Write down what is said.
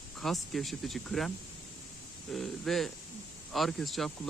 Kas gevşetici krem ve ağrı kesici hap.